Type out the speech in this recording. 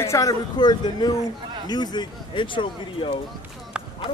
Trying to record the new music intro video.